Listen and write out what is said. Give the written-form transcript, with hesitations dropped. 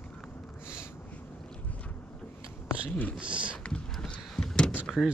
Jeez. It's crazy.